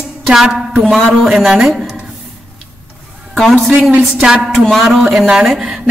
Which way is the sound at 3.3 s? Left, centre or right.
Centre.